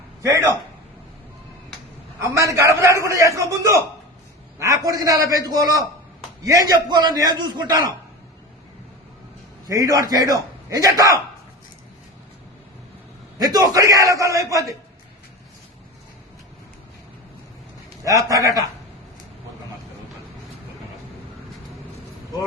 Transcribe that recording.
చేయడం. అమ్మాయిని గడప దాటకుండా చేసుకో ముందు. నా కొడుకుని ఎలా పెంచుకోవాలో ఏం చెప్పుకోవాలో నేను చూసుకుంటాను. చేయడం అంటే చేయడం. ఏం చేస్తావు? ప్రతి ఒక్కడికి ఎలా అయిపోద్ది. చేస్తాడట.